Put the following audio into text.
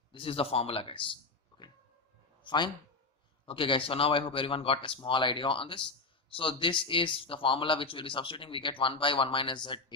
This is the formula, guys. Okay, fine. Okay guys, so now I hope everyone got a small idea on this. So this is the formula which we'll be substituting. We get 1 by 1 minus z.